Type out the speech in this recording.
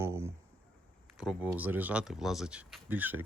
Пробував заряджати, влазить більше як.